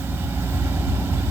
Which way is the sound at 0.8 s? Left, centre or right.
Right.